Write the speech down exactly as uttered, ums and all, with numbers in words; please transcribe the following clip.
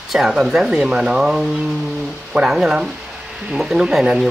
Chả cảm giác gì mà nó quá đáng cho lắm. Một cái nút này là nhiều.